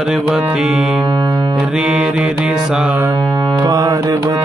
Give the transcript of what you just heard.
पार्वती रे रे रे सा पार्वती।